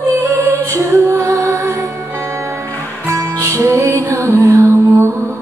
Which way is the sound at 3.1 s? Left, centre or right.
Right.